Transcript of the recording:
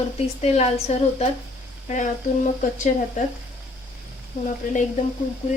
वरतीच ते लालसर होतात आणि आतून मग कच्चे राहतात. म्हणून आपल्याला एकदम कुरकुरीत.